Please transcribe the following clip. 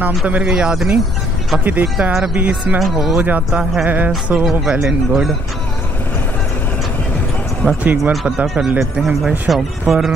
नाम तो मेरे को याद नहीं, बाकी देखता है यार अभी इसमें हो जाता है so well and good. बाकी एक बार पता कर लेते हैं भाई शॉप पर।